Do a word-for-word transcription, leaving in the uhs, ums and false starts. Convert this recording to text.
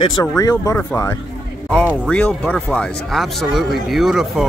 It's a real butterfly. All real butterflies. Absolutely beautiful.